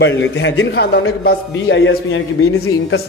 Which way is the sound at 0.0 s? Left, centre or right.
Left.